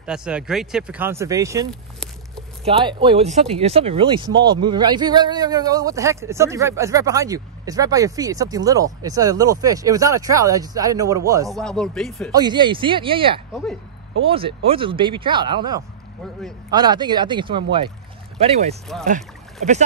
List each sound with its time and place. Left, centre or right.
0.0 s speech: centre
1.7 s a sound: centre
2.6 s speech: centre
12.3 s speech: centre